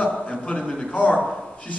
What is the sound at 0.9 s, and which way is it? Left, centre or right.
Speech, left.